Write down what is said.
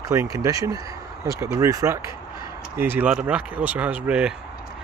Clean condition. Has got the roof rack, easy ladder rack. It also has rear